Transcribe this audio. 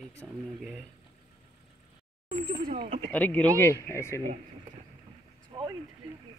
एक सामने आ गया है। अरे गिरोगे ऐसे नहीं।